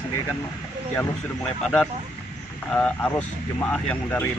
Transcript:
Ini kan jalur sudah mulai padat, arus jemaah yang dari